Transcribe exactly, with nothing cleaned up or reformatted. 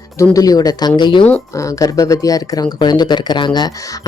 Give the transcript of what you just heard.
துந்துலியோட தங்கையும் கர்ப்பவதியாக இருக்கிறவங்க குழந்தை பிறக்கிறாங்க.